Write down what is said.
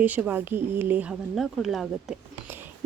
ವಿಶೇಷವಾಗಿ ಈ ಲೇಹವನ್ನು ಕೊಡಲಾಗುತ್ತೆ.